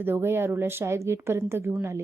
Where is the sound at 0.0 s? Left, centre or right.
Right.